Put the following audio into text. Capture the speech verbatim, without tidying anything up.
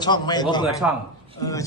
ช่องไม่ โอ้เปิดช่อง เออ